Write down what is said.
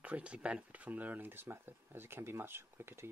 Greatly benefit from learning this method, as it can be much quicker to